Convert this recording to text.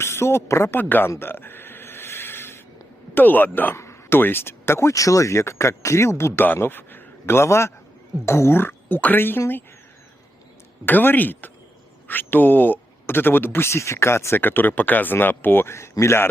ИПСО пропаганда. Да ладно. То есть такой человек, как Кирилл Буданов, глава ГУР Украины, говорит, что вот эта вот бусификация, которая показана по миллиардам.